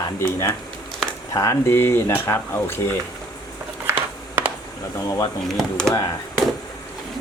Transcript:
านดีนะ ฐานดีนะครับโอเค เราต้องมาวัดตรงนี้ดูว่า